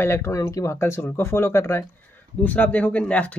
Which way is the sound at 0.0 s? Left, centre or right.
Left.